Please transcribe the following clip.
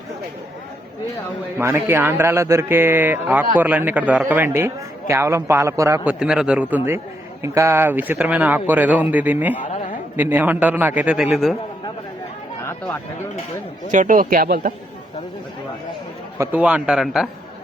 మనకి ఆంధ్రాలో దొరికే ఆకుకూరలన్నీ ఇక్కడ దొరకవండి. కేవలం పాలకూర, కొత్తిమీర దొరుకుతుంది. ఇంకా విచిత్రమైన ఆకుకూర ఏదో ఉంది, దీన్ని ఏమంటారో నాకైతే తెలీదు. చోటు క్యా బోల్తా? పతువా అంటారంట.